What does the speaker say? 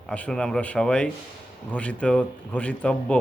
আসুন আমরা সবাই ঘোষিতব্য।